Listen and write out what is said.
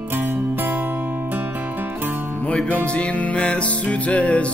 Moj blondin me sytë e.